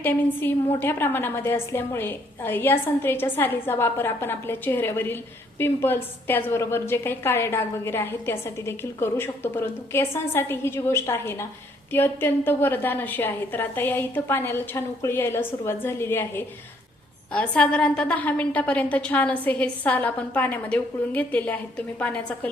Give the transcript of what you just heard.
Vitamin C मोठ्या प्रमाणामध्ये असल्यामुळे या संत्र्याच्या सालीचा वापर आपण आपल्या चेहऱ्यावरील पिंपल्स, त्याचबरोबर जे काही काळे डाग वगैरे आहेत त्यासाठी देखील करू शकतो. परंतु केसांसाठी ही जी गोष्ट आहे ना ती अत्यंत वरदान अशी आहे. तर आता या इथं पाण्याला छान उकळी यायला सुरुवात झालेली आहे. साधारणतः 10 मिनिटापर्यंत छान असे हे साल आपण पाण्यामध्ये उकळून घेतलेले आहेत. तुम्ही पाण्याचा कलर